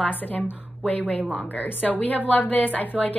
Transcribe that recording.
Lasted him way, way longer. So we have loved this. I feel like it